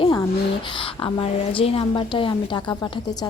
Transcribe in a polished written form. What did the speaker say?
আমি আমার যে নাম্বারটায় আমি টাকা পাঠাতে চাচ্ছি।